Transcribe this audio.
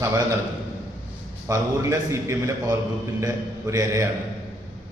സമരം നടത്തി. പറവൂരിലെ CPM-ലെ പവർ ഗ്രൂപ്പിന്റെ ഒരു ഇരയാണ്.